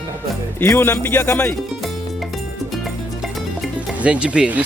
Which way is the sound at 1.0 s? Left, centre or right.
Left.